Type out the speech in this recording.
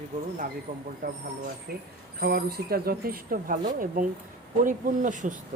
গরু, নাভি কম্বলটা ভালো আছে, খাওয়ার রুচিটা যথেষ্ট ভালো এবং পরিপূর্ণ সুস্থ।